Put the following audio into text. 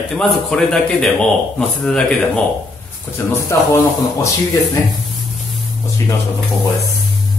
で、まずこれだけでも、乗せただけでも、こちら乗せた方のこのお尻ですね。お尻のちょうどここです。